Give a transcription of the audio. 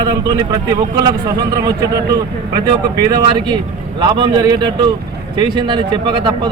ప్రతి ఒక్కళ్ళకు స్వతంత్రం వచ్చేటట్టు, ప్రతి ఒక్క పేదవారికి లాభం జరిగేటట్టు చేసిందని చెప్పక తప్పదు.